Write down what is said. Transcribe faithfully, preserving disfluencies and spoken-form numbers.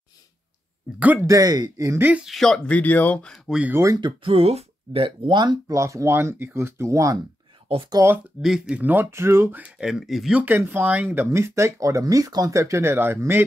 Good day! In this short video, we're going to prove that one plus one equals to one. Of course, this is not true, and if you can find the mistake or the misconception that I've made.